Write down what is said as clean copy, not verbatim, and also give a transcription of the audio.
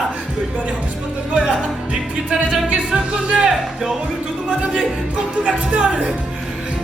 이 말이 하고 싶었던 거야. 이 피탄에 잠긴 술꾼들! 영혼을 도둑맞으니 꼭두각시들.